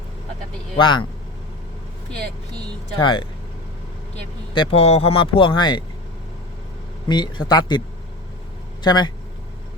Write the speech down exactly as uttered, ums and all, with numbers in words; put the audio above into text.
ปกติเลย ว่าง พีพีจอ ใช่ เกียร์พี แต่พอเขามาพ่วงให้ มีสตาร์ทติด ใช่ไหม